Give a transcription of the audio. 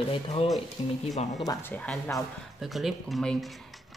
Đây thôi, thì mình hy vọng là các bạn sẽ hài lòng với clip của mình.